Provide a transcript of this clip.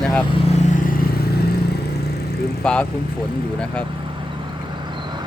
นะครับ ครึ้มฟ้าครึ้มฝนอยู่นะครับ